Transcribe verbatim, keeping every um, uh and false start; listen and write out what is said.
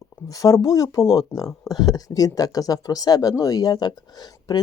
Фарбую полотна. Він так казав про себе, ну і я так, в